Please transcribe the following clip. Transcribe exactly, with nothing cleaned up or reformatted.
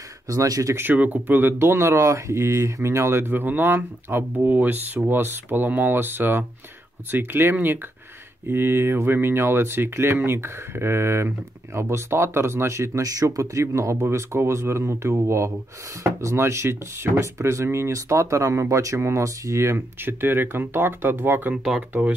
Значить, якщо ви купили донора і міняли двигуна, або ось у вас поламався цей клемник, і ви міняли цей клемник е, або статор, значить, на що потрібно обов'язково звернути увагу. Значить, ось при заміні статора ми бачимо, у нас є чотири контакта, два контакта ось.